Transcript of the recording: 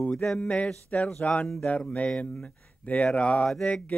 The maisters and their men, there are the.